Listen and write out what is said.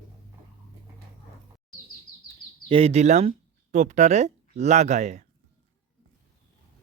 এই দিলাম টোপটারে লাগায়ে।